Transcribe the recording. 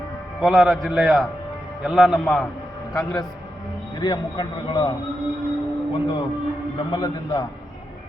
ಕೋಲಾರ ಜಿಲ್ಲೆಯ ಎಲ್ಲ ನಮ್ಮ ಕಾಂಗ್ರೆಸ್ ಹಿರಿಯ ಮುಖಂಡರುಗಳ ಒಂದು ಬೆಂಬಲದಿಂದ.